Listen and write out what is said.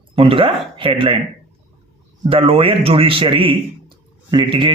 ముందుగా headline: the lower judiciary litigation.